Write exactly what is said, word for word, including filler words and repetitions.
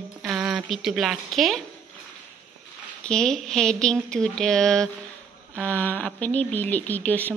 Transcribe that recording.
Uh, pintu belakang. Okay, heading to the uh, apa ni, bilik tidur semua.